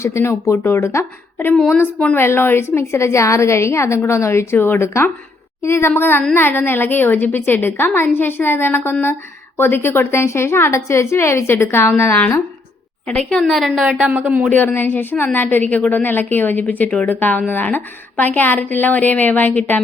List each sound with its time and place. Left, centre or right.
0.0 s a woman's voice: left
2.1 s a woman's voice: left
4.5 s a woman's voice: left
5.6 s a woman's voice: left
5.9 s a woman's voice: left
13.1 s a woman's voice: left
13.8 s a woman's voice: centre
14.1 s speech: right
14.5 s a woman's voice: left
16.0 s a woman's voice: left